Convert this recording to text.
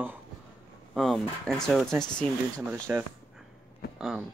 And so it's nice to see him doing some other stuff.